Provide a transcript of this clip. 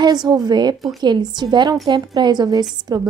Resolver, porque eles tiveram tempo para resolver esses problemas.